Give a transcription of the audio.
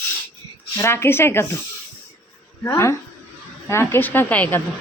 राकेश आहे का तू? हा? राकेश काका आहे का तू?